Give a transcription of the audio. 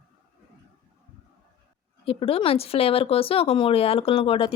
ఇప్పుడు మంచి ఫ్లేవర్ కోసం ఒక 3 యాలకులను కూడా.